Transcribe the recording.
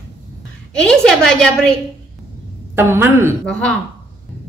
Ini siapa Japri? Temen. Bohong.